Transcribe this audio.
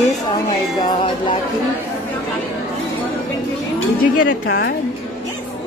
Oh my God, lucky. Did you get a card? Yes.